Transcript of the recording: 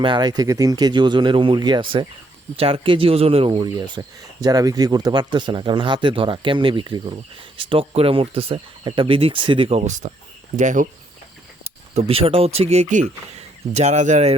2.5 থেকে 3 কেজি ওজনেরও মুরগি আছে, 4 কেজি ওজনেরও মুরগি আছে, যারা বিক্রি করতে পারতেছে না, কারণ হাতে ধরা কেমনে বিক্রি করবো, স্টক করে মরতেছে, একটা বিদিক সিদিক অবস্থা। যাই হোক, তো বিষয়টা হচ্ছে গিয়ে কি, যারা যারা